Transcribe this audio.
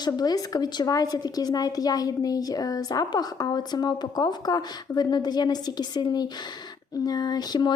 Що блиск відчувається такий, знаєте, ягідний запах, а от сама упаковка, видно, дає настільки сильний.